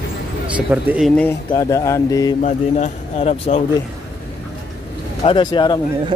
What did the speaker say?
Seperti ini keadaan di Madinah, Arab Saudi. Ada si Arab ini.